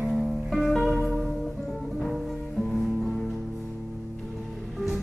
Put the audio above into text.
(no speech)